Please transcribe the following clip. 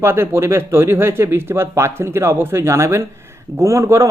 বৃষ্টিপাতের পরিবেশ তৈরি হয়েছে, বৃষ্টিপাত পাচ্ছেন কিনা অবশ্যই জানাবেন। গুমোট গরম।